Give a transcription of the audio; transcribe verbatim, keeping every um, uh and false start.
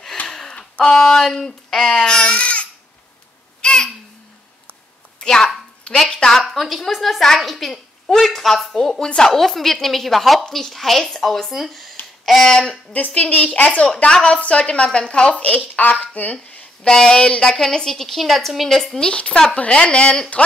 Und, ähm, ja, weg da. Und ich muss nur sagen, ich bin ultra froh. Unser Ofen wird nämlich überhaupt nicht heiß außen. Ähm, das finde ich, also darauf sollte man beim Kauf echt achten, weil da können sich die Kinder zumindest nicht verbrennen.